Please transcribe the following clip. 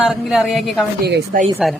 ആരെങ്കിലും അറിയാമെങ്കിൽ കമന്റ് ചെയ്യുക ഗൈസ്. ഈ സാധനം.